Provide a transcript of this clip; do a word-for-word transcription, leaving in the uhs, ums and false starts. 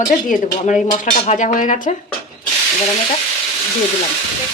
মধ্যে দিয়ে দেবো। আমার এই মশলাটা ভাজা হয়ে গেছে, এবার আমি এটা দিয়ে দিলাম।